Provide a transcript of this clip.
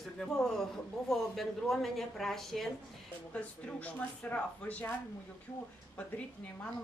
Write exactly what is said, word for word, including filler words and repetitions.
Buvo, buvo bendruomenė prašė. Tas triukšmas yra, apvažiavimų jokių padaryti neįmanoma.